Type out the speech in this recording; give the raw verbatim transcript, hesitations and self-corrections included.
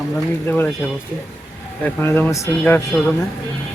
আমরা মির্জাপুর এসে বসছি। এখন যেমন সিঙ্গার শোরুমে।